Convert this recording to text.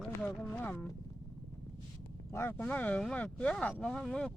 เธอก็มา ว่าก็ไม่เพี้ยบ่ให้มี